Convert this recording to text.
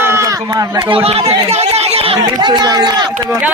मारला कवर आणि मिस.